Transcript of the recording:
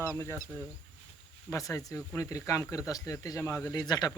म्हणजे असं बसायचं, कुणीतरी काम करत असलं त्याच्या मागं लई झटापट.